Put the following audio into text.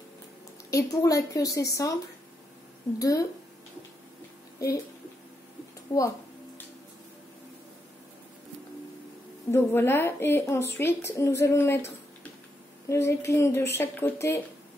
Et pour la queue, c'est simple, 2 et 3. Donc voilà, et ensuite nous allons mettre nos épines de chaque côté.